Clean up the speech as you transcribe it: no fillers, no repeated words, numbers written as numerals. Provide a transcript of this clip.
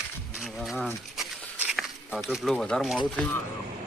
હા, પાછું પેલું વધારે મોડું થઈ ગયું.